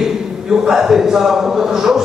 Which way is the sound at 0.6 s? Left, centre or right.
Centre.